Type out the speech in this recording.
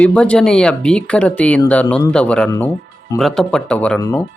ವಿಭಜನೆಯ ಭೀಕರತೆಯಿಂದ ನೊಂದವರನ್ನು, ಮೃತಪಟ್ಟವರನ್ನು.